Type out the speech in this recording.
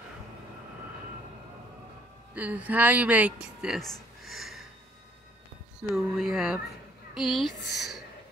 This is how you make this. So we have eat.